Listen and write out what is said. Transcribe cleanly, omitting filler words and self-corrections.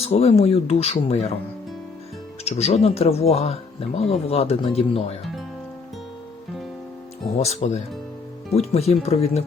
Благослови мою душу миром, щоб жодна тривога не мала влади наді мною. Господи, будь моїм провідником.